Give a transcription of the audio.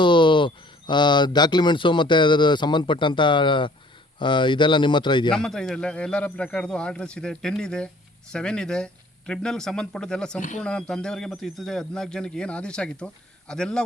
Documents ಮತ್ತು ಅದರ ಸಂಬಂಧಪಟ್ಟಂಥ ಇದೆಲ್ಲ ನಿಮ್ಮ ಹತ್ರ ಇದೆಯಾ? ನಮ್ಮ ಹತ್ರ ಇದೆ. ಎಲ್ಲರ ಪ್ರಕಾರದ ಆರ್ಡ್ರೆಸ್ ಇದೆ, 10 ಇದೆ, 7 ಇದೆ. ಟ್ರಿಬ್ಯುನಲ್ಗೆ ಸಂಬಂಧಪಟ್ಟದ್ದೆಲ್ಲ ಸಂಪೂರ್ಣ ನಮ್ಮ ತಂದೆಯವರಿಗೆ ಮತ್ತು ಇತರೆ 14 ಜನಕ್ಕೆ ಏನು ಆದೇಶ ಆಗಿತ್ತು ಅದೆಲ್ಲ.